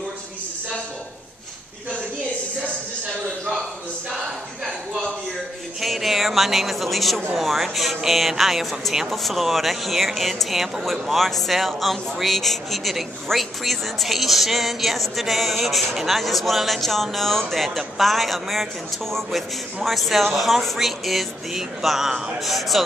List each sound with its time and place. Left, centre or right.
5.8 s speech: centre